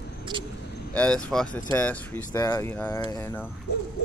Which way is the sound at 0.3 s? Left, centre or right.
Centre.